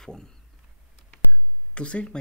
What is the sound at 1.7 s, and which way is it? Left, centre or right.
Speech, left.